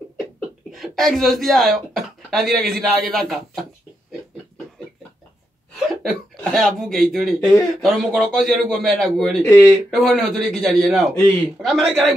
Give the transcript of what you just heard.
Exhaust yayo yathire gĩcinaga gĩthaka. Aya mbunge aitũ rĩ, tondũ mũkoroko ũcio nĩguo menaguo rĩ, rĩu hau nĩho tũrĩkinyanie nao. Kamera ikarai.